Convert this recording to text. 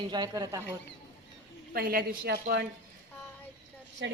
Enjoy करत आहोत. पहिल्या दिवशी आपण.